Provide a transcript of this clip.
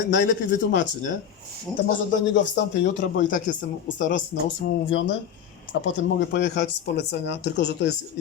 Najlepiej wytłumaczy, nie? To może do niego wstąpię jutro, bo i tak jestem u starosty na 8 umówiony, a potem mogę pojechać z polecenia, tylko że to jest.